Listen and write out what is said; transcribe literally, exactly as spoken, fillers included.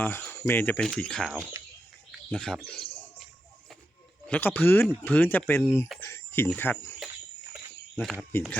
เมนจะเป็นสีขาว นะครับ แล้วก็พื้นพื้นจะเป็นหินขัด นะครับ หินขัด